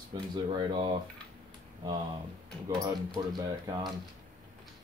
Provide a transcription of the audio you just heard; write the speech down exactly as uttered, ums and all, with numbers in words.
Spins it right off. Um, we'll go ahead and put it back on.